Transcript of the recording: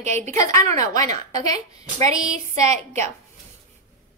Because I don't know, why not, okay? Ready, set, go.